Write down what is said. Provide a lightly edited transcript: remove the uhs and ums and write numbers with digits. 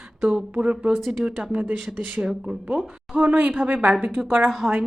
তো পুরো প্রসিডিউরটা আপনাদের সাথে শেয়ার করব। কখনো এইভাবে বারবিকিউ করা হয়নি।